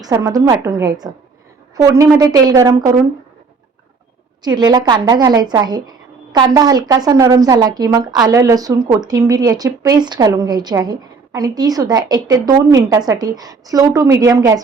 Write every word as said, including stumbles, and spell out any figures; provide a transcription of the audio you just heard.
मिक्सरमधून वाटून घ्यायचं. फोडणीमध्ये तेल गरम करून चिरलेला कांदा घालायचा आहे. कांदा हलकासा नरम झाला की मग आलं, लसूण, कोथिंबीर याची पेस्ट घालून घ्यायची आहे आणि तीसुद्धा एक ते दोन मिनटासाठी slow to medium gas.